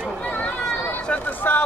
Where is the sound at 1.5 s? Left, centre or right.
Left.